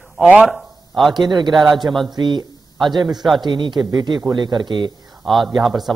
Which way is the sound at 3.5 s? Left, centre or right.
Right.